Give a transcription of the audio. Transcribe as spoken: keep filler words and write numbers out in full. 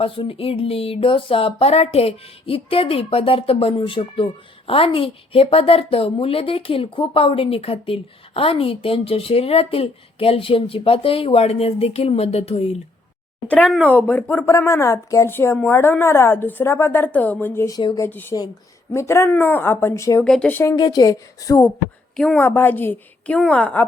पासून इडली, डोसा, पराठे इत्यादी पदार्थ बनवू शकतो आणि हे पदार्थ मुले देखील खूप आवडीने खातील आणि त्यांच्या शरीरातील कॅल्शियमची पातळी वाढण्यास देखील मदत होईल. मित्रांनो, भरपूर प्रमाणात कॅल्शियम वाढवणारा दुसरा पदार्थ म्हणजे शेवग्याची शेंग. मित्रांनो, आपण शेवग्याच्या शेंगेचे सूप किंवा भाजी किंवा.